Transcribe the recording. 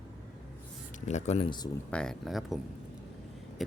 แล้วก็ 108 นะครับผม